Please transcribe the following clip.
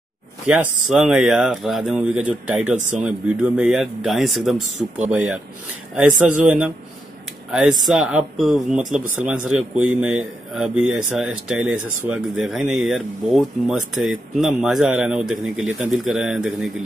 क्या सॉन्ग है यार, राधे मूवी का जो टाइटल सॉन्ग है, वीडियो में यार डांस एकदम सुपर है यार। ऐसा जो है ना, ऐसा आप मतलब सलमान सर का कोई मैं अभी ऐसा स्टाइल ऐसा स्वैग देखा ही नहीं है यार। बहुत मस्त है, इतना मजा आ रहा है ना वो देखने के लिए, इतना दिल कर रहा है देखने के लिए।